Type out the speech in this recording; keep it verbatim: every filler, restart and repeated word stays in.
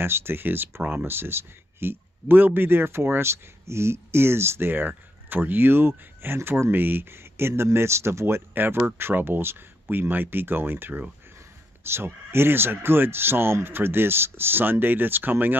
To his promises. He will be there for us. He is there for you and for me in the midst of whatever troubles we might be going through. So it is a good psalm for this Sunday that's coming up.